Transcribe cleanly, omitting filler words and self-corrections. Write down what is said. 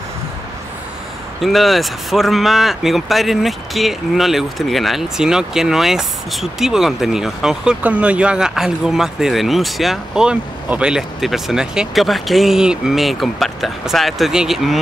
Viéndolo de esa forma, mi compadre no es que no le guste mi canal, sino que no es su tipo de contenido. A lo mejor cuando yo haga algo más de denuncia o pele a este personaje, capaz que ahí me comparta. O sea, esto tiene que